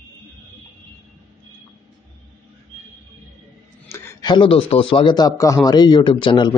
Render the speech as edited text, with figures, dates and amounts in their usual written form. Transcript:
Hello दोस्तों, स्वागत है आपका हमारे यूट्यूब चैनल में।